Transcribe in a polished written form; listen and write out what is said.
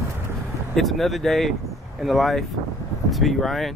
It's another day in the life to be Ryan.